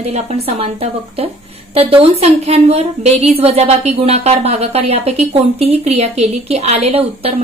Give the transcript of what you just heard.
आपण समानता बघतोय. तर दोन संख्यांवर बेरीज, वजाबाकी, गुणाकार, भागाकार यापैकी कोणतीही क्रिया केली की आलेलं उत्तर.